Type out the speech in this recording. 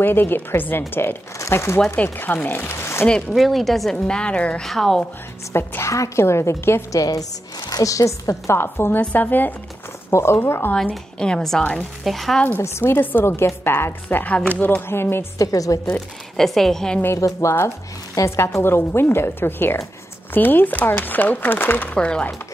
Way they get presented, like what they come in. And it really doesn't matter how spectacular the gift is, it's just the thoughtfulness of it. Well, over on Amazon, they have the sweetest little gift bags that have these little handmade stickers with it that say handmade with love, and it's got the little window through here. These are so perfect for like